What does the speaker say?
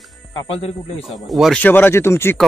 कापाल तरी कुठल्या हिशोबात? वर्षभराची तुमची.